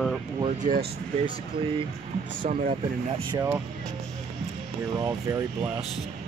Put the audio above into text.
We're just basically, to sum it up in a nutshell, we were all very blessed.